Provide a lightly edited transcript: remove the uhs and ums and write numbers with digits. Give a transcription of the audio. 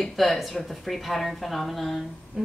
The sort of the free pattern phenomenon.